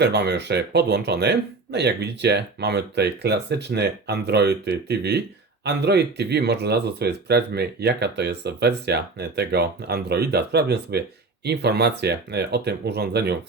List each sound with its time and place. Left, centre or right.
0.0 s speech: right